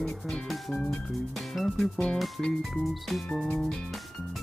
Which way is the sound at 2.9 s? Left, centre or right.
Centre.